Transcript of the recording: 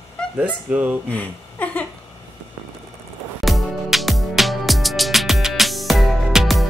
Let's go.